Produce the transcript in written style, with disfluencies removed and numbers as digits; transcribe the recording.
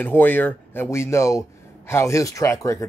Hoyer, and we know how his track record.